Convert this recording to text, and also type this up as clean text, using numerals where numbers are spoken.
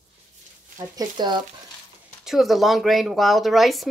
I picked up 2 of the long grain wild rice.